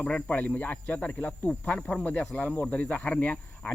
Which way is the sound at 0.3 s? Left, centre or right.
Left.